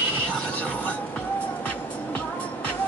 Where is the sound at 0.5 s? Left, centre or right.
Left.